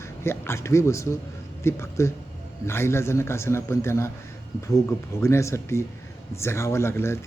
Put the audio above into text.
हे आठवे वसू ते फक्त नाईलाजानं का असेना, पण त्यांना भोग भोगण्यासाठी जगावं लागलं.